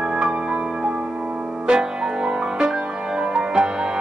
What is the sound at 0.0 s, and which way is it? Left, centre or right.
Music, centre.